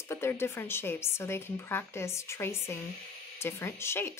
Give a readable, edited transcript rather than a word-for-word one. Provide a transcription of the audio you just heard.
But they're different shapes, so they can practice tracing different shapes.